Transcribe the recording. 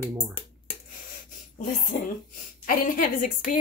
Anymore. Listen, I didn't have his experience.